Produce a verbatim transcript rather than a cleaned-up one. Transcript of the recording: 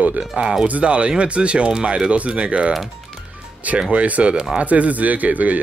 的啊，我知道了，因为之前我们买的都是那个浅灰色的嘛，啊，这次直接给这个颜。